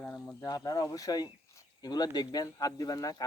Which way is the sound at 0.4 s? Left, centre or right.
Left.